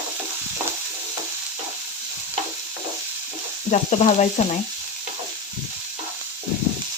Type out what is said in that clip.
जास्त भाजायचं नाही.